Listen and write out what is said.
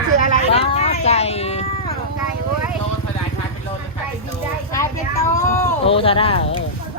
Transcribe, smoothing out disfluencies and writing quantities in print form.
คืออะไร ป้าไก่ ไก่เว้ย โลเท่าไหร่ขายเป็นโลหรือขายเป็นโต ขายเป็นโต โตซาด้าเออ